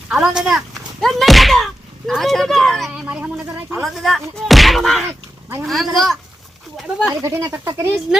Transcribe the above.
હાલો દાદા. એ નહીં દાદા. હા, ચાલો. એ મારી સામું નજર રાખી. હાલો દાદા. મારી સામું નજર રાખ. મારી ઘટીને ટક ટક કરીશ.